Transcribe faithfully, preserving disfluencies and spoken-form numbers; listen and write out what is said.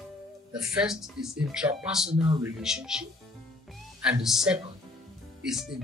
The first is intrapersonal relationship, and the second is.